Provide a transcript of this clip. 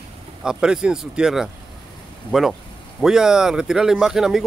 Aprecien su tierra. Bueno, voy a retirar la imagen, amigos.